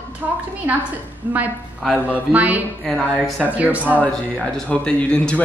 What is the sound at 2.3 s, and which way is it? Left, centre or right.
Speech, centre.